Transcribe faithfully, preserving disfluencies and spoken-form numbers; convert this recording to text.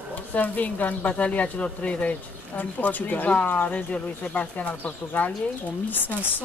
Să învingă în bătălia celor trei regi împotriva regelui Sebastian al Portugaliei. En mille cinq cents.